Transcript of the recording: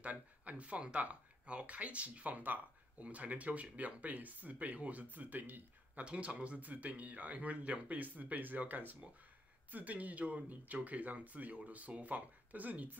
单，按放大，然后开启放大，我们才能挑选2倍、4倍或者是自定义。那通常都是自定义啦，因为2倍、4倍是要干什么？自定义你就可以这样自由的缩放，但是你自